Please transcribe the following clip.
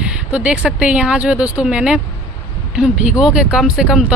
तो देख सकते हैं यहाँ जो है दोस्तों मैंने भिगो के कम से कम।